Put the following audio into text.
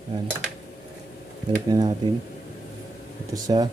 Yan. Balik na natin. Ito sa